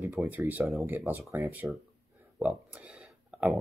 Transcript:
3, so I don't get muscle cramps or, well, I won't.